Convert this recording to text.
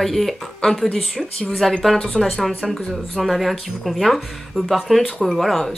Un peu déçu. Si vous n'avez pas l'intention d'acheter un anti-cerne, que vous en avez un qui vous convient. Par contre, voilà,